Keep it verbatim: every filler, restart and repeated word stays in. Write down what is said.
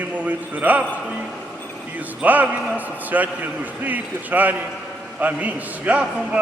Молитвы раб Твоих, и избави нас от всякие нужды и печали. Аминь. Святом вас.